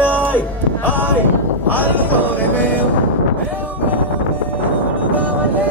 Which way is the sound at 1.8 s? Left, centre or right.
Right.